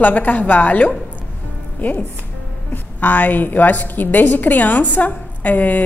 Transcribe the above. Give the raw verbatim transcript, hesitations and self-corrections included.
Flávia Carvalho, e é isso. Ai, eu acho que desde criança, é,